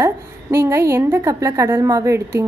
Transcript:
நீங்கள் எந்த கப்பில் கடலை மாவு எடுத்தீங்க.